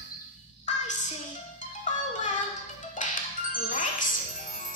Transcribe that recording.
I see. Oh well. Legs.